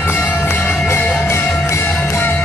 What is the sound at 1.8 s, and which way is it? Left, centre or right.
Music, left.